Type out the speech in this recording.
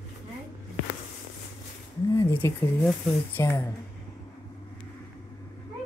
うん、出てくるよ、プーちゃん。